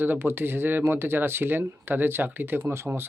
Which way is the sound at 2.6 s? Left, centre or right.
Right.